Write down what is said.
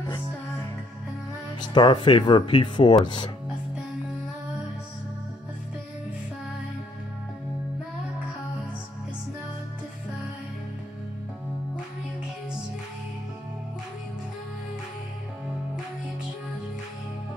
Star Favor P4s.